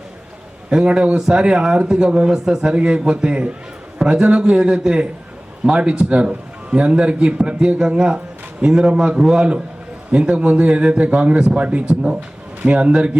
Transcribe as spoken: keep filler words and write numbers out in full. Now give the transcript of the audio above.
ఎందుకంటే ఒకసారి ఆర్థిక వ్యవస్థ సరిగా అయిపోతే ప్రజలకు ఏదైతే మాట ఇచ్చినారో మీ అందరికీ ప్రత్యేకంగా ఇందిరమ్మ గృహాలు ఇంతకుముందు ఏదైతే కాంగ్రెస్ పార్టీ ఇచ్చిందో మీ అందరికీ.